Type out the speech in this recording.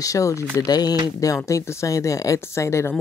Showed you that they don't think the same, they don't act the same, they don't.